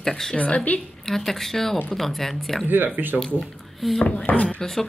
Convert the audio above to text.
Texture. It's a bit. 它 texture 我不懂怎样讲。 Is it like fish tofu? No. 有时候。